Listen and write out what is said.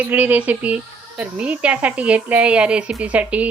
वेगळी रेसिपी. तर मी त्यासाठी घेतल्या आहे या रेसिपीसाठी.